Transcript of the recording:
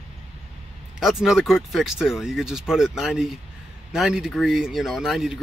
That's another quick fix too. You could just put it 90 degree, you know, 90 degree.